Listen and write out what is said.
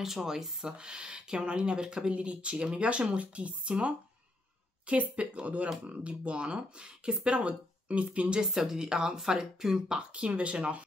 Choice, che è una linea per capelli ricci che mi piace moltissimo, che odora di buono, che speravo mi spingesse a fare più impacchi, invece no.